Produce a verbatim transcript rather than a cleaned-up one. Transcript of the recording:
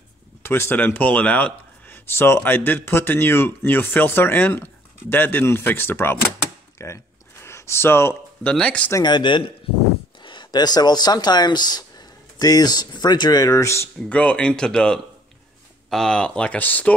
Twist it and pull it out. So I did put the new, new filter in. That didn't fix the problem. Okay. So the next thing I did, they said, well, sometimes these refrigerators go into the, uh, like a store.